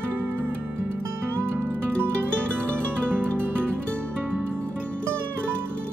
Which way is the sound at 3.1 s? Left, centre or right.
Right.